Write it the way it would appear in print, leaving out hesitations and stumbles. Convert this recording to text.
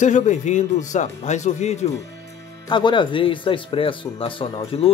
Sejam bem-vindos a mais um vídeo. Agora é a vez da Expresso Nacional de Luxo.